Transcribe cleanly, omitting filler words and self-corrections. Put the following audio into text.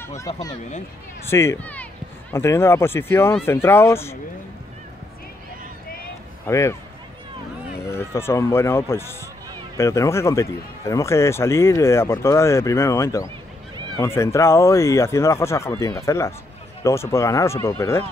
Bueno, está jugando bien, ¿eh? Sí, manteniendo la posición, centrados. A ver, estos son buenos, pues... Pero tenemos que competir, tenemos que salir a por todas desde el primer momento. Concentrado y haciendo las cosas como tienen que hacerlas. Luego se puede ganar o se puede perder.